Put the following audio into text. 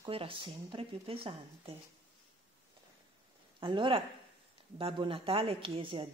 Era sempre più pesante. Allora Babbo Natale chiese a